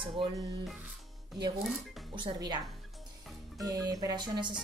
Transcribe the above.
Qualsevol llegum us servirà. Per això necessitem